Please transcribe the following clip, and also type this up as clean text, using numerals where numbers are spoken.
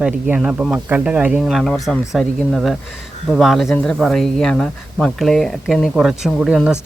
സംസാരിക്കുകയാണ്. അപ്പോൾ മക്കളുടെ കാര്യങ്ങളാണ് അവർ സംസാരിക്കുന്നത്. അപ്പോൾ ബാലചന്ദ്രൻ പറയുകയാണ്, മക്കളെയൊക്കെ നീ കുറച്ചും കൂടി ഒന്ന്